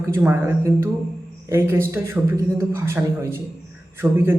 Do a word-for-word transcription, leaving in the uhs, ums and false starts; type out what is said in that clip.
কিছু মারা গেল, কিন্তু এই কেসটায় শফিকে কিন্তু ফাঁসানি হয়েছে। শফিকে।